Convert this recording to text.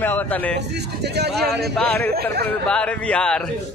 में आवता ने। बाहर बाहर उत्तर प्रदेश, बाहर बिहार।